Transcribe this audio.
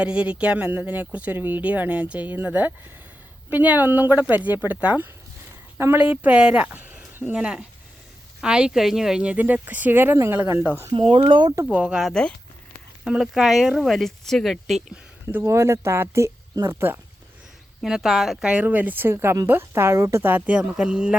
പരിചരിക്കാം എന്നതിനെക്കുറിച്ചൊരു video ആണ് ഞാൻ ചെയ്യുന്നത്. പിന്നെ ഞാൻ ഒന്നും കൂടെ പരിചയപ്പെടുത്താം. നമ്മൾ ഈ പേര ഇങ്ങനെ ആയിക്കഴിഞ്ഞ് ഇതിന്റെ ശിഖരം നിങ്ങൾ കണ്ടോ, മുകളിലോട്ട് പോകാതെ നമ്മൾ കയറ് വലിച്ച് കെട്ടി ഇതുപോലെ താത്തി നിർത്തുക. ഇങ്ങനെ കയറ് വലിച്ച് കമ്പ് താഴോട്ട് താത്തി നമുക്കെല്ലാം.